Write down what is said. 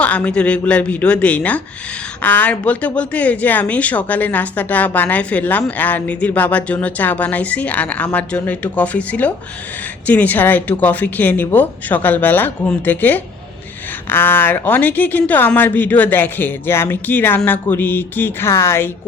আমি তো regular video দেই না। আর বলতে বলতে এই যে আমি সকালে নাস্তাটা বানায় ফেললাম, আর নিধির বাবার জন্য চা বানাইছি, আর আমার জন্য একটু কফি ছিল, চিনি ছাড়া একটু কফি খেয়ে নিব সকালবেলা ঘুম থেকে। আর অনেকেই কিন্তু আমার ভিডিও দেখে যে আমি কি রান্না করি, কি খাই।